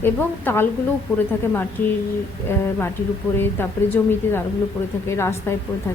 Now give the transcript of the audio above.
এবং তালগুলোও পড়ে থাকে মাটির উপরে, তারপরে জমিতে তালগুলো পড়ে থাকে, রাস্তায় পড়ে থাকে।